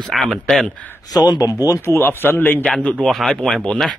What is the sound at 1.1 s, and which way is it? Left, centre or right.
Speech, left.